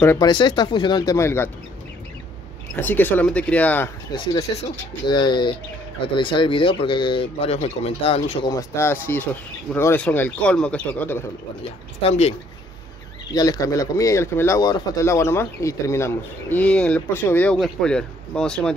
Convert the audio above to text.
Pero al parecer está funcionando el tema del gato. Así que solamente quería decirles eso, de actualizar el video, porque varios me comentaban, Lucho, ¿cómo estás? Sí, esos roedores son el colmo, que esto, que lo otro, que esto. Bueno, ya, están bien. Ya les cambié la comida, ya les cambié el agua, ahora falta el agua nomás y terminamos. Y en el próximo video un spoiler, vamos a hacer